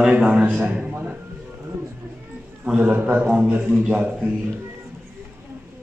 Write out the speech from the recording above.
गाने से मुझे लगता है कौमियत नहीं जागती।